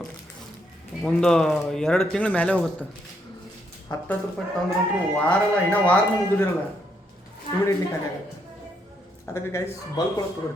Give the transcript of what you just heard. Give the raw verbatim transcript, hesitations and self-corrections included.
ಒಂದು ಎರಡು ತಿಂಗಳ ಮೇಲೆ ಹೋಗುತ್ತೆ. ಹತ್ತು ಹತ್ತು ರೂಪಾಯಿ ತಂದ್ರಂತೂ ವಾರಲ್ಲ, ಇನ್ನೂ ವಾರನೂ ಮುಗಿದಿರಲ್ಲ, ಇಮಿಡಿಯೇಟ್ಲಿ ಖಾಲಿ ಆಗುತ್ತೆ. ಅದಕ್ಕೆ ಗೈಸ್, ಬಲ್ಕ್ ಒಳಗೆ ತಗೋರಿ.